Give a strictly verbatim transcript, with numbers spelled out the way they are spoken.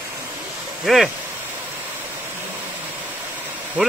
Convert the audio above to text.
Nggih.